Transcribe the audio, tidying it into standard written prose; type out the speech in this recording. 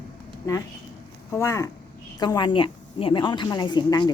นะ เพราะว่ากลางวันเนี่ยแม่อ้อมทำอะไรเสียงดังเดี๋ยว